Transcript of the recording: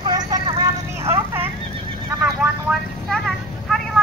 For a second round in the open, number 117. How do you like?